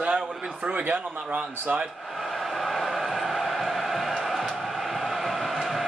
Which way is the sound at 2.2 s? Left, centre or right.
Centre.